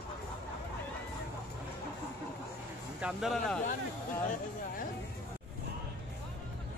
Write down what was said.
ఇంకా అందరనా?